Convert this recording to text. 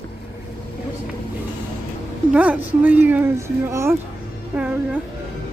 That's Leo's yard area.